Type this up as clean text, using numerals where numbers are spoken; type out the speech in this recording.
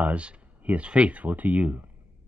He is faithful to you.